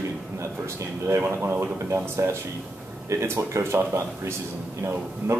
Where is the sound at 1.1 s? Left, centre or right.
Right.